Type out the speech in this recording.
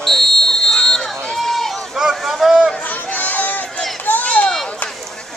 Go, Thomas!